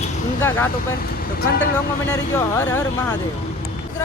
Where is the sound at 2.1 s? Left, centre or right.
Centre.